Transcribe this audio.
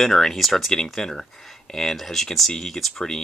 Thinner, and he starts getting thinner. And as you can see, he gets pretty